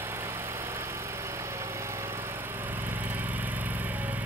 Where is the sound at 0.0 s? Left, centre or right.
Right.